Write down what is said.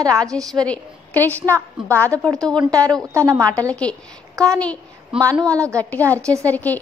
రాజేశ్వరి, కృష్ణ బాధపడుతూ ఉంటారు తన మాటలకి. కానీ మను అలా గట్టిగా అరిచేసరికి.